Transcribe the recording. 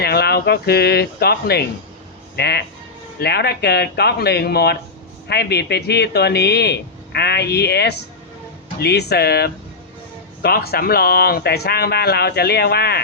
อย่างเราก็คือก๊อกหนึ่ง นะ แล้วถ้าเกิดก๊อกหนึ่งหมด ให้บิดไปที่ตัวนี้ RES Reserve ก๊อกสำรอง แต่ช่างบ้านเราจะเรียกว่า